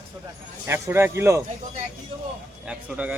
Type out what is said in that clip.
100 টাকা কিলো। 100 টাকা।